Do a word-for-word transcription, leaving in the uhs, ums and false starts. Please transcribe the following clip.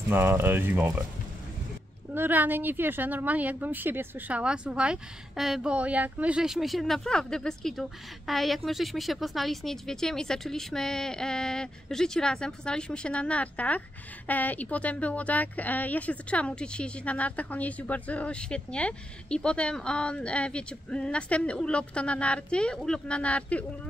Na e, zimowe. No rany, nie wierzę, normalnie jakbym siebie słyszała, słuchaj, e, bo jak my żeśmy się naprawdę, bez kitu, e, jak my żeśmy się poznali z niedźwiedziem i zaczęliśmy e, żyć razem, poznaliśmy się na nartach e, i potem było tak, e, ja się zaczęłam uczyć jeździć na nartach, on jeździł bardzo świetnie i potem on, e, wiecie, następny urlop to na narty, urlop na narty, urlop.